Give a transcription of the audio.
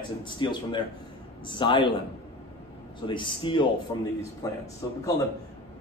And steals from their xylem. So they steal from these plants. So we call them